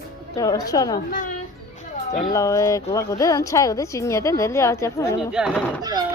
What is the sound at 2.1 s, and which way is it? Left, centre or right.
Speech, centre.